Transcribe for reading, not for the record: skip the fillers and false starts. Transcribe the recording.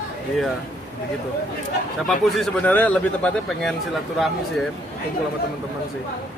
Iya, begitu. Siapapun sih sebenarnya, lebih tepatnya pengen silaturahmi sih ya, kumpul sama teman-teman sih.